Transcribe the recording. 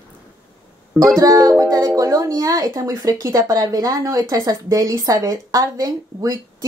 Otra agüita de colonia, esta es muy fresquita para el verano, esta es de Elizabeth Arden, With.